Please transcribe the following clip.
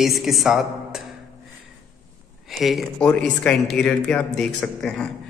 इसके साथ है और इसका इंटीरियर भी आप देख सकते हैं।